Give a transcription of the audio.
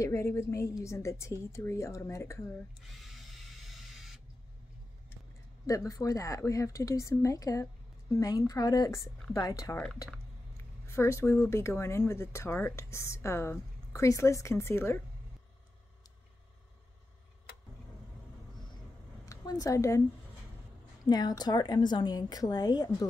Get ready with me using the T3 automatic color. But before that, we have to do some makeup. Main products by Tarte. First, we will be going in with the Tarte Creaseless Concealer. One side done. Now, Tarte Amazonian Clay